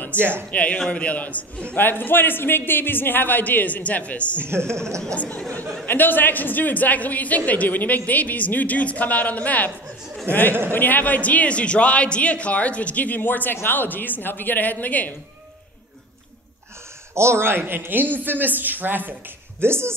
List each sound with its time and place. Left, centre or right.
0.3 s a man's voice: left
1.8 s a woman's voice: left
4.5 s a woman's voice: right
5.0 s a man's voice: left
5.9 s a woman's voice: left
10.3 s a man's voice: right
10.7 s a man's voice: left
17.1 s speech: right
19.6 s a woman's voice: right